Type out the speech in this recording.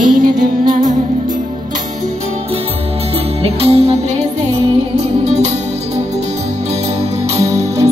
Mâine de când mă trezesc.